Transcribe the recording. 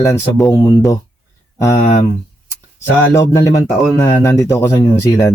Sa buong mundo. Sa loob ng 5 taon na nandito ako sa New Zealand,